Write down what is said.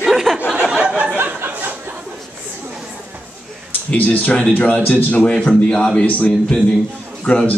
He's just trying to draw attention away from the obviously impending grubs.